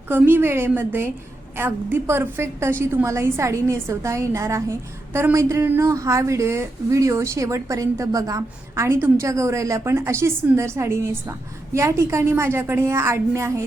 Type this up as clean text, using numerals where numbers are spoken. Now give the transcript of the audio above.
कमी वेळेमध्ये अगदी परफेक्ट अशी तुम्हाला ही साडी नेसवता येणार आहे. तर मैत्रिणींनो, हा व्हिडिओ शेवटपर्यंत बघा आणि तुमच्या गौराईला पण अशीच सुंदर साडी नेसवा. या ठिकाणी माझ्याकडे ह्या आडण्या आहेत.